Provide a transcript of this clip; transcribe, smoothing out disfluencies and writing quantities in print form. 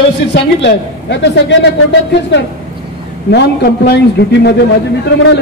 व्यवस्थित सांगितलंय, आता सगळ्यांना कोर्टात खेचणार. नॉन कंप्लायन्स ड्युटीमध्ये माझे मित्र म्हणाले.